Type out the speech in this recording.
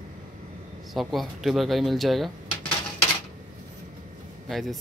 सो आपको ट्रिबल का ही मिल जाएगा गाइस।